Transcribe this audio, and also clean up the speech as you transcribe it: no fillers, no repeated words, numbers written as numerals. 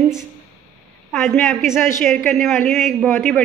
आज मैं आपके साथ शेयर करने वाली हूँ एक बहुत ही।